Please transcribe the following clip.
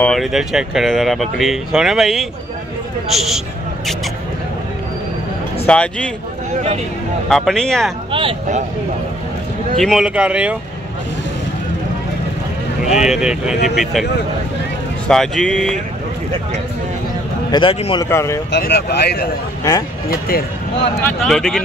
और इधर चेक करें ज़रा बकरी। सोने भाई साजी अपनी है, की मोल कर रहे हो? मुझे ये देख लें जी बीतल। साजी ਇਹਦਾ ਕੀ ਮੁੱਲ ਕਰ ਰਹੇ ਹੋ? हैं? ਦੁੱਧ?